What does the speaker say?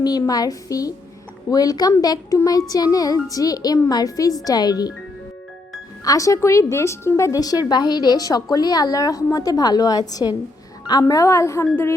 Me Murphy. Welcome back to my channel JM Murphy's Diary. আশা করি দেশ কিংবা দেশের বাহিরে সকলেই আল্লাহর রহমতে ভালো আছেন। আমরাও আলহামদুলিল্লাহ।